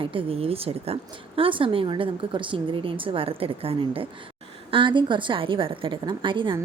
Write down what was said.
വേവിച്ചെടുക്കാം. ആ സമയം കൊണ്ട് നമുക്ക് കുറച്ച് ഇൻഗ്രീഡിയൻസ് വറുത്തെടുക്കാനുണ്ട്. ആദ്യം കുറച്ച് അരി വറുത്തെടുക്കണം. അരി.